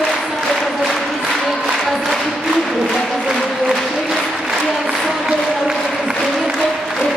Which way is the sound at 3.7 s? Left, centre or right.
Centre.